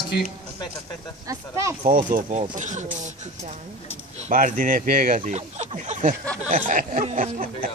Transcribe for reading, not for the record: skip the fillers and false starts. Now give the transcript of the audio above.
Aspetta, aspetta. Aspetta. Foto, foto. Bardine, piegati.